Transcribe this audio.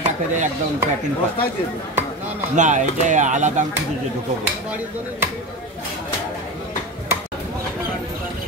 করে একদম প্যাকিং না, এটা আলাদা আমি খুঁজে ঢুকবো।